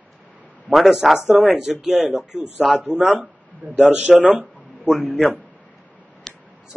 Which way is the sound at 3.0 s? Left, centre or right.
Right.